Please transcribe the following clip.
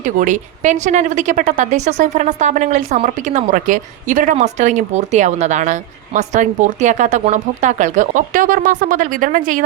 കൂടി പെൻഷൻ അനുവദിക്കപ്പെട്ട തദ്ദേശ സ്വയംഭരണ സ്ഥാപനങ്ങളിൽ സമർപ്പിക്കുന്ന മുറയ്ക്ക് ഇവരുടെ മസ്റ്ററിംഗും പൂർത്തിയാവുന്നതാണ്. മസ്റ്ററിംഗ് പൂർത്തിയാക്കാത്ത ഗുണഭോക്താക്കൾക്ക് ഒക്ടോബർ മാസം മുതൽ വിതരണം ചെയ്യുന്ന